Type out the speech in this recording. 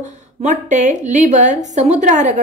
ಮೊಟ್ಟೆ, ಲಿವರ್, ಸಮುದ್ರಾಹಾರಗಳು.